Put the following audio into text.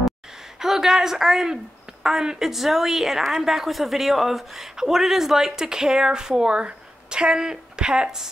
Hello guys, it's Zoe, and I'm back with a video of what it is like to care for 10 pets.